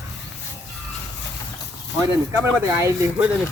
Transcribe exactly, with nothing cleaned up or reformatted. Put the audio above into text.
হয়রানি কামের মধ্যে আইলে হয়রানি।